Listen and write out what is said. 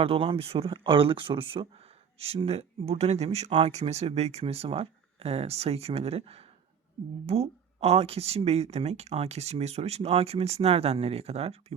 Olan bir soru, aralık sorusu. Şimdi burada ne demiş? A kümesi ve B kümesi var. Sayı kümeleri. Bu A kesişim B demek. A kesişim B soru. Şimdi A kümesi nereden nereye kadar? Bir